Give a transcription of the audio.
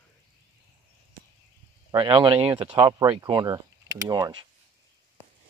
All right, now I'm going to aim at the top right corner of the orange.